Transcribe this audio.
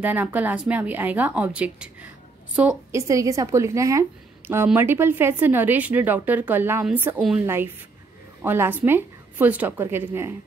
Then आपका last में अभी आएगा ऑब्जेक्ट। सो इस तरीके से आपको लिखना है, multiple fates nourished Doctor Kalam's own life, और लास्ट में फुल स्टॉप करके लिखना है।